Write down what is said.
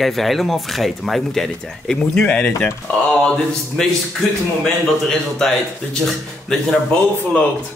Even helemaal vergeten, maar ik moet editen. Ik moet nu editen. Oh, dit is het meest kutte moment wat er is altijd. Dat je naar boven loopt.